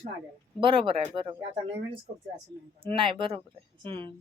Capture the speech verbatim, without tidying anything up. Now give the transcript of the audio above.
आलेला. बरोबर आहे, बरोबर. ते आता नवीनच करतोय असं नाही. नाही, बरोबर आहे. हम्म.